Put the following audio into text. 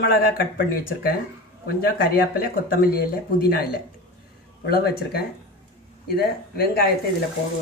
மிளகா கட் பண்ணி வச்சுருக்கேன். கொஞ்சம் கறிவேப்பிலை, கொத்தமல்லி இலை, புதினா இலை இவ்வளோ வச்சுருக்கேன். இதை வெங்காயத்தை இதில் போடுவோம்.